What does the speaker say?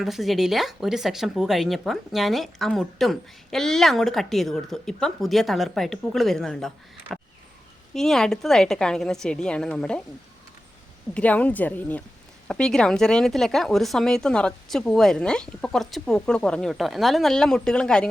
ചെടിയിൽ ഒരു സെക്ഷൻ പൂ കഴിഞ്ഞപ്പം ഞാൻ ആ മുട്ടും എല്ലാം അങ്ങോട്ട് കട്ട് ചെയ്ത് കൊടുത്തു. ഇപ്പം പുതിയ തളിർപ്പായിട്ട് പൂക്കൾ വരുന്നുണ്ടോ. ഇനി അടുത്തതായിട്ട് കാണിക്കുന്ന ചെടിയാണ് നമ്മുടെ ഗ്രൗണ്ട് ജെറേനിയം. അപ്പോൾ ഈ ഗ്രൗണ്ട് ജെറേനിയത്തിലൊക്കെ ഒരു സമയത്ത് നിറച്ച് പൂവായിരുന്നേ. ഇപ്പോൾ കുറച്ച് പൂക്കൾ കുറഞ്ഞു കേട്ടോ. എന്നാലും നല്ല മുട്ടുകളും കാര്യങ്ങളും.